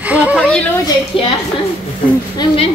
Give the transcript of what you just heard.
Ua thaum ib lub ces khiav.